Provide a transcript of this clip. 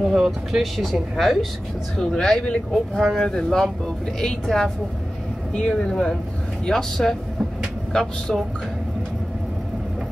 Nog wel wat klusjes in huis. Dat schilderij wil ik ophangen. De lamp over de eettafel. Hier willen we een jassen, kapstok.